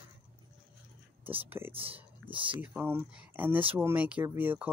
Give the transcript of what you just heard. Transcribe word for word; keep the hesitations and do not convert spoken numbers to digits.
Dissipates the seafoam, and this will make your vehicle.